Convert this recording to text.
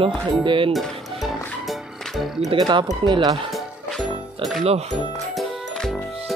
No? And then yung tagatapok nila, tatlo.